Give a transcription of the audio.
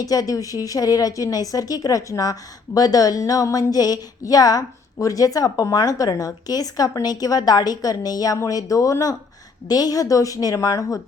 दिवशी शरीराची नैसर्गिक रचना बदलणं म्हणजे या ऊर्जेचा अपमान करणं. केस कापणे किंवा दाढी करणे यामुळे दोन देहदोष निर्माण होतो.